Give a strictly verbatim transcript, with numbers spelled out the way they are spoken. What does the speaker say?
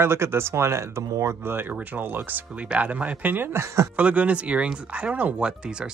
I look at this one, the more the original looks really bad in my opinion. For Lagoona's earrings, I don't know what these are.